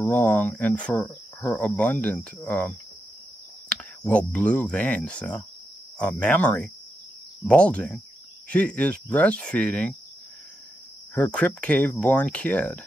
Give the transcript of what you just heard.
Wrong, and for her abundant, well, blue veins, mammary bulging, she is breastfeeding her crypt cave born kid.